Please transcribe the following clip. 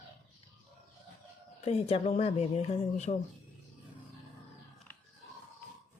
เพิ่นให้จับลงมาแบบนี้นะคะท่านผู้ชม